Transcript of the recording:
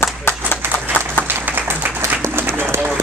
Appreciate it.